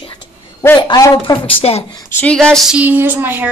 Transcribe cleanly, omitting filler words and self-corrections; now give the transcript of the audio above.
Wait, I have a perfect stand. So you guys see, here's my hair.